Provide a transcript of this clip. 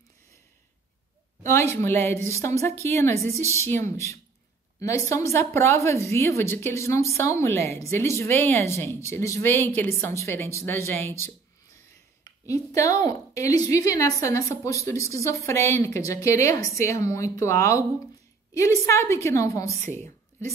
Nós, mulheres, estamos aqui, nós existimos. Nós somos a prova viva de que eles não são mulheres. Eles veem a gente, eles veem que eles são diferentes da gente. Então, eles vivem nessa postura esquizofrênica de querer ser muito algo e eles sabem que não vão ser. Eles